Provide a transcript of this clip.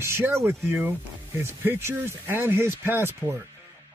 Share with you his pictures and his passport.